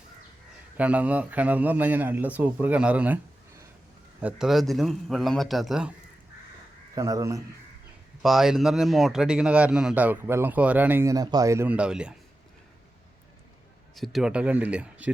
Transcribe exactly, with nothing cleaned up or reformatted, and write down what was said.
കിണർ കിണറെന്ന് പറഞ്ഞു കഴിഞ്ഞാൽ നല്ല സൂപ്പർ കിണറാണ്. എത്ര ഇതിലും വെള്ളം പറ്റാത്ത കിണറാണ്. പായലെന്ന് പറഞ്ഞാൽ മോട്ടർ അടിക്കണ കാരണമാണ് കേട്ടോ. വെള്ളം കോരാണെങ്കിൽ ഇങ്ങനെ പായലും ഉണ്ടാവില്ല. ചുറ്റുവട്ടം കണ്ടില്ലേ?